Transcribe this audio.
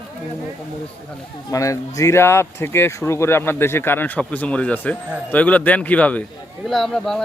বিভিন্ন রকম মরিচ এখানে। মানে জিরা থেকে শুরু করে আপনার দেশে কারেন্ট সবকিছু মরিচ আছে। তো এগুলো দেন কিভাবে? এগুলো আমরা বাংলা।